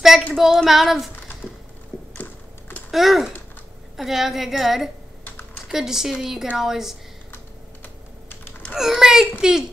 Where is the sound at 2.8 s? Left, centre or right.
Centre.